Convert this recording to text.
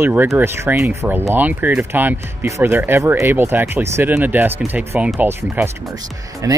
Rigorous training for a long period of time before they're ever able to actually sit in a desk and take phone calls from customers. And they